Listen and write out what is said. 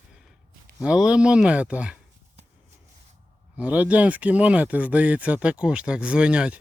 Але монета. Радянські монети, здається, також так звенять.